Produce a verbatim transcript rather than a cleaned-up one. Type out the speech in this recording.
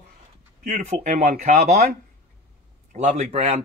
Beautiful M one carbine, lovely brown.